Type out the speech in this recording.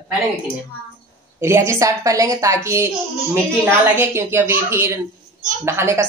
पहनेंगे कि नहीं? रिया जी शर्ट पहन लेंगे ताकि मिट्टी ना लगे, क्योंकि अभी फिर नहाने का।